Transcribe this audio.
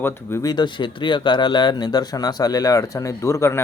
विविध क्षेत्रीय कार्यालयात निदर्शनास आलेल्या अडचणी दूर करण्या.